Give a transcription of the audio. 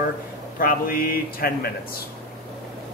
Probably 10 minutes.